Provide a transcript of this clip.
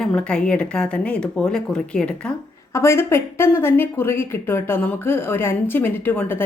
നമ്മൾ കൈയെടുക്കാതെ തന്നെ ഇതുപോലെ കുറുക്കിയെടുക്കാം. അപ്പോൾ ഇത് പെട്ടെന്ന് തന്നെ കുറുകി കിട്ടും കേട്ടോ. നമുക്ക് ഒരു 5 മിനിറ്റ് കൊണ്ട്.